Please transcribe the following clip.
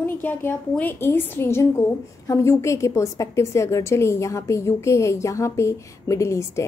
उन्होंने क्या किया, पूरे ईस्ट रीजन को हम यूके के पर्सपेक्टिव से अगर चलें, यहाँ पे यूके है, यहाँ पे मिडिल ईस्ट है।